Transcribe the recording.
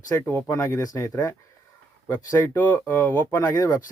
Website open ಆಗಿದೆ ಸ್ನೇಹಿತರೆ. Website open ಆಗಿದೆ. ವೆಬ್ಸೈಟ್.